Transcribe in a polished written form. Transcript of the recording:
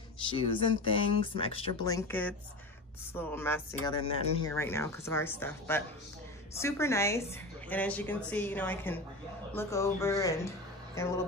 Shoes and things, some extra blankets. It's a little messy other than that in here right now because of our stuff, but super nice. And as you can see, you know, I can look over and get a little